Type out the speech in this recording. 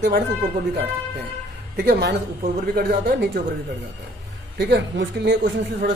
हैं, माइनस ऊपर ऊपर भी काट सकते हैं, ठीक है। माइनस ऊपर ऊपर भी कट जाता है, नीचे ऊपर भी कट जाता है, ठीक है। मुश्किल नहीं है क्वेश्चन, इसलिए थोड़ा।